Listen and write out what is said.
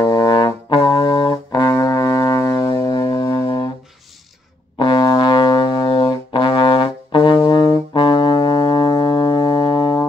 (no speech)